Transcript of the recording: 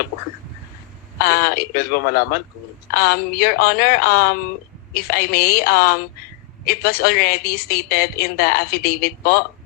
Pwede ba malaman kung Your Honor, if I may, it was already stated in the affidavit po.